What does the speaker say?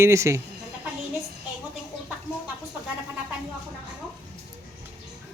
Linis eh. Ganda palinis, engot yung utak mo, tapos paghanap-hanapan niyo ako ng ano.